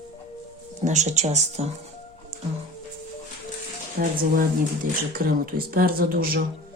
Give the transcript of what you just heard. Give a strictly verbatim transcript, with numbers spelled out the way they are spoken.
Nasze ciasto. O, bardzo ładnie widać, że kremu tu jest bardzo dużo.